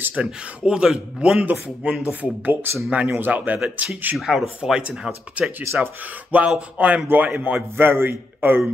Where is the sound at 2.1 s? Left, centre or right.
Right.